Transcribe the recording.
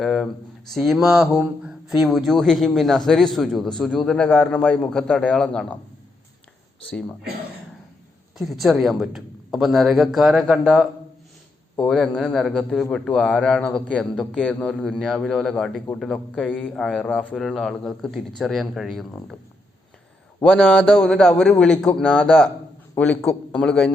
സീമാഹും ഫി വുജൂഹിഹിം മിൻ അസരി സുജൂദ്, സുജൂദിന്റെ കാരണമായി മുഖത്ത് അടയാളം കാണാം, സീമ തിരിച്ചറിയാൻ പറ്റും. അപ്പം നരകക്കാരെ കണ്ട ഓരെങ്ങനെ നരകത്തിൽ പെട്ടു, ആരാണതൊക്കെ, എന്തൊക്കെയായിരുന്നു ഒരു ദുന്യാവിലെ ഓലെ കാട്ടിക്കൂട്ടിലൊക്കെ ഈ അറാഫിലുള്ള ആളുകൾക്ക് തിരിച്ചറിയാൻ കഴിയുന്നുണ്ട്. വനാദ, എന്നിട്ട് അവർ വിളിക്കും, നാദ വിളിക്കും. നമ്മൾ കഴിഞ്ഞ